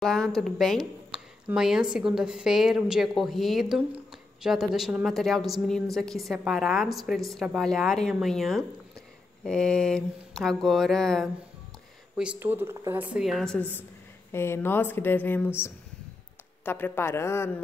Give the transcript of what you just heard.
Olá, tudo bem? Amanhã, segunda-feira, um dia corrido. Já tá deixando o material dos meninos aqui separados para eles trabalharem amanhã. Agora, o estudo para as crianças, nós que devemos tá preparando,